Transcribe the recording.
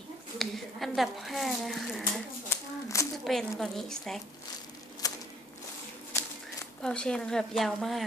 อันดับ 5 นะคะ จะเป็นตัวนี้แซก ball chain แบบยาวมาก